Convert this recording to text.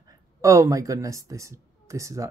Oh my goodness, this is